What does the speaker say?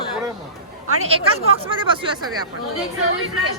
आणि एकाच बॉक्स मध्ये बसूया सगळे आपण.